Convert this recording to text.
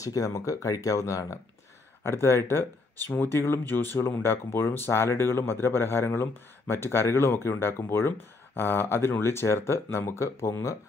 നമുക്ക് കഴിക്കാവുന്നതാണ്. അടുത്തതായിട്ട് സ്മൂത്തികളും ജ്യൂസുകളും ഉണ്ടാക്കുമ്പോഴും സാലഡുകളും മധുരപലഹാരങ്ങളും മറ്റ് കറികളുമൊക്കെ ഉണ്ടാക്കുമ്പോഴും അതിനുള്ളിൽ ചേർത്ത് നമുക്ക് പൊങ്ങ്.